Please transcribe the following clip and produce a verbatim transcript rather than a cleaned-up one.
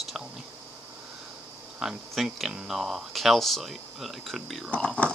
Tell me. I'm thinking uh, calcite, but I could be wrong.